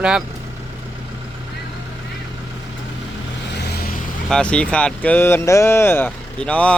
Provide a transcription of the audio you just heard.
นะครับ ภาษีขาดเกินเด้อพี่น้อง